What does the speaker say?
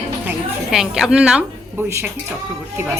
Thank you. Thank you. আপনার নাম? বৈশাখী চক্রবর্তী।